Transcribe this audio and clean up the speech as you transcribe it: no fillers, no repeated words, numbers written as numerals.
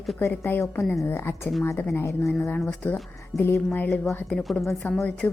കരുത്തായി ഒപ്പം നിന്നത് അച്ഛൻ മാധവനായിരുന്നു എന്നതാണ് വസ്തുത. ദിലീപുമായുള്ള വിവാഹത്തിന് കുടുംബം സമ്മതിച്ചത്.